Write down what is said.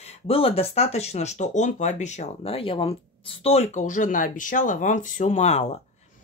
Было достаточно, что он пообещал. Да? Я вам столько уже наобещала, вам все мало.